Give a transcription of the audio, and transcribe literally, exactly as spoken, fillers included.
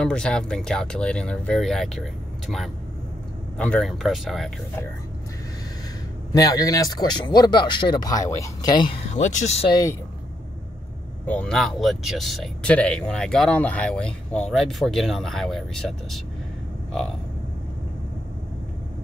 Numbers have been calculated and they're very accurate. To my, I'm very impressed how accurate they are. Now, you're gonna ask the question, what about straight up highway? Okay, let's just say, well, not let's just say, today when I got on the highway, well, right before getting on the highway, I reset this. Uh,